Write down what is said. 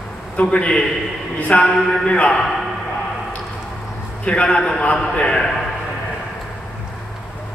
特に2、3年目は怪我などもあって。